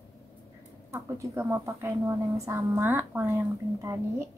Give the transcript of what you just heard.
Aku juga mau pakai warna yang sama, warna yang pink tadi.